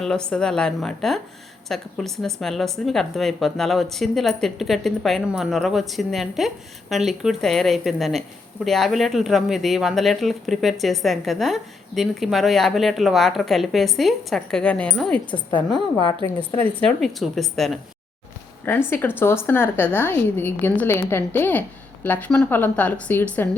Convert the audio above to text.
వస్తుంది అలా అనమాట. చక్క పులిసిన స్మెల్ వస్తుంది, మీకు అర్థమైపోతుంది. అలా వచ్చింది, ఇలా తెట్టు కట్టింది, పైన నురగ వచ్చింది అంటే మన లిక్విడ్ తయారైపోయిందని. ఇప్పుడు 50 లీటర్ల డ్రమ్ ఇది 100 లీటర్లకి ప్రిపేర్ చేసాం కదా, దీనికి మరో 50 లీటర్ల వాటర్ కలిపేసి చక్కగా నేను ఇచ్చేస్తాను, వాటరింగ్ ఇస్తాను. అది ఇచ్చినప్పుడు మీకు చూపిస్తాను. ఫ్రెండ్స్, ఇక్కడ చూస్తున్నారు కదా, ఇది గింజలు ఏంటంటే లక్ష్మణ ఫలం తాలూకు సీడ్స్ అండి.